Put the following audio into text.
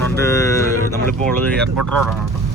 അതുകൊണ്ട് നമ്മളിപ്പോൾ ഉള്ളത് എയർപോർട്ട് റോഡാണ് കേട്ടോ.